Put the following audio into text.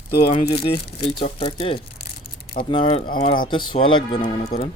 তো আমি যদি এই চকটাকে আপনার আমার হাতে ছোঁয়া লাগবে না মনে করেন।